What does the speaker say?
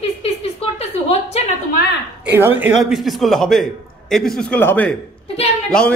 Piece piece piece করতেছি, হচ্ছে না তোমার। এইভাবে এইভাবে পিস পিস করলে হবে? এই পিস পিস করলে হবে? তো কেমনে? লাউ।